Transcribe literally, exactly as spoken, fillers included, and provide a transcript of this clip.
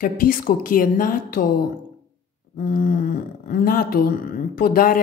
Capisco che NATO, NATO può dare.